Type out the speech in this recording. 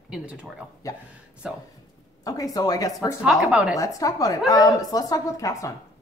in the tutorial. Yeah. So. Okay, so I guess first of all, talk about it. Let's talk about it. So let's talk about the cast on.